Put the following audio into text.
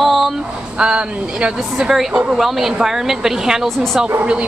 Calm. You know, this is a very overwhelming environment, but he handles himself really